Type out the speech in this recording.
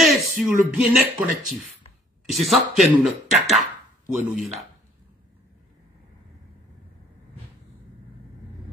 Sur le bien-être collectif. Et c'est ça qui fait nous le caca où nous là.